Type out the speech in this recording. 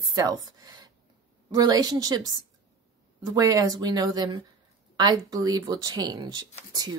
Self. Relationships, the way as we know them, I believe will change to.